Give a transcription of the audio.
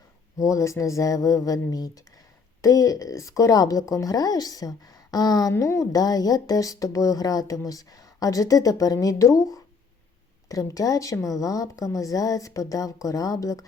Голосно заявив ведмідь. Ти з корабликом граєшся? А, ну, да, я теж з тобою гратимусь, адже ти тепер мій друг. Тремтячими лапками заяць подав кораблик.